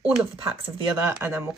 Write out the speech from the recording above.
all of the packs of the other, and then we'll